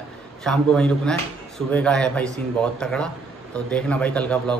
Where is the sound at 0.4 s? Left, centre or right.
Centre.